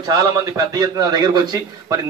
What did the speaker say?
చాలా మంది పెద్ద ఎత్తున నా దగ్గరకు వచ్చి మరి.